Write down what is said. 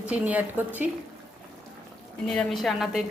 চিনি অ্যাড করছি। নিরামিষ রান্নাতে।